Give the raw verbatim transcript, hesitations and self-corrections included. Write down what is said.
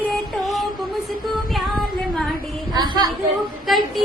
Tofu ಮುಸುಕು ಮ್ಯಾಲ ಮಾಡಿ ಹಸಿರು ಕಟ್ಟಿ.